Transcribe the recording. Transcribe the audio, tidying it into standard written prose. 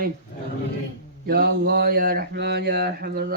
Ya Allah, Ya Rahman, Ya Arhamar.